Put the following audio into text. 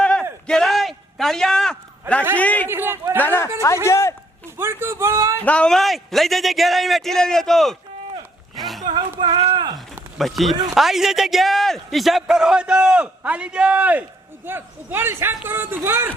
ઘેરાય કાળિયા રાશી, ના ના, આઈ ગયા. ઉભળ કે ઉભળ હોય. ના ઓમાય, લઈ જજે ઘેર, આઈને વેઠી લેવી તો. બચી આઈ જજે ઘેર, હિસાબ કરવો હોય તો હાલી દે. ઉભળ ઉભળ, હિસાબ કરો ઉભળ.